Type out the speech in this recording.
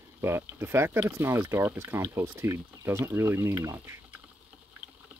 But the fact that it's not as dark as compost tea doesn't really mean much.